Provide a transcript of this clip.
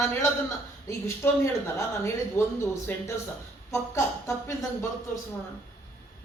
ನಾನು ಹೇಳೋದನ್ನ ಈಗ ಇಷ್ಟೊಂದು ಹೇಳಿದ್ನಲ್ಲ, ನಾನು ಹೇಳಿದ ಒಂದು ಸೆಂಟೆನ್ಸ್ ಪಕ್ಕ ತಪ್ಪಿಲ್ದಂಗೆ ಬರೆದು ತೋರಿಸು ನೋಡೋಣ.